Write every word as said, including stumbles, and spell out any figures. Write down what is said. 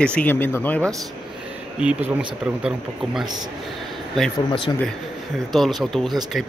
Se siguen viendo nuevas y pues vamos a preguntar un poco más la información de, de todos los autobuses que hay.